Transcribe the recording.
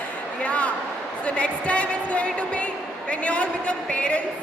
Yeah. So next time it's going to be when you all become parents.